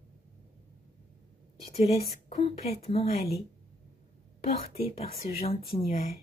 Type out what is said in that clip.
Tu te laisses complètement aller, porté par ce gentil nuage.